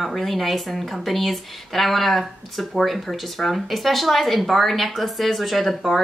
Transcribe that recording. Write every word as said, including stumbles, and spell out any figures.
Really nice and companies that I want to support and purchase from. They specialize in bar necklaces, which are the bar